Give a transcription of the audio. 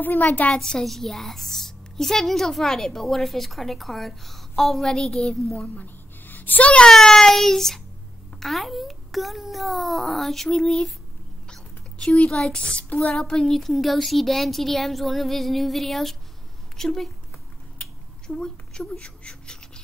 Hopefully my dad says yes. He said until Friday, but what if his credit card already gave more money? So guys, I'm gonna... Should we leave? Should we like split up and you can go see Dan TDM's one of his new videos? Should we? Should we? Should we? Should we? Should we?